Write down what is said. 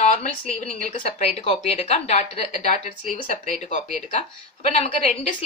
Normal sleeve നിങ്ങൾക്ക് separate copy എടുക്കാം, dotted sleeve separate copy എടുക്കാം. അപ്പൊ നമുക്ക് രണ്ട്